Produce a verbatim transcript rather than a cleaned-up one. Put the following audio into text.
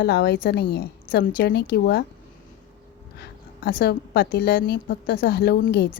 लावायचा नाही आहे. चमच्याने किंवा असं पातेल्याने फक्त असं हलवून घ्यायचं.